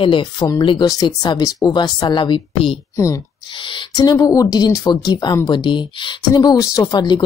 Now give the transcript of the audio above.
From Lagos State Service over salary pay. Tinubu, who didn't forgive Ambode. Tinubu, who suffered Lagos.